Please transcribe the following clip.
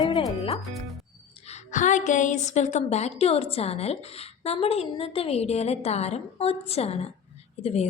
എല്ലാം. Hi guys, welcome back to our channel. നമ്മുടെ ഇന്നത്തെ വീഡിയോയിലെ താരം ഒച്ചാണ്. ഇത്.